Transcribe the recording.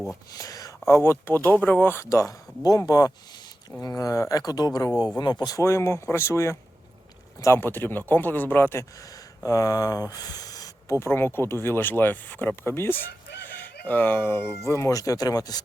А от по добривах, да, бомба, екодобриво, воно по-своєму працює. Там потрібно комплекс брати. По промокоду villagelife.biz ви можете отримати.